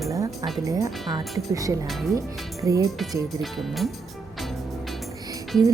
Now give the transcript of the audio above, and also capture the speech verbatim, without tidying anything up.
അതിൽ ആർട്ടിഫിഷ്യലായി ക്രിയേറ്റ് ചെയ്തിരിക്കുന്നു. ഇതിൽ.